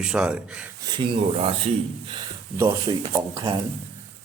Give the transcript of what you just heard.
বিষয় সিংহ রাশি 10ই অঘ্রাণ।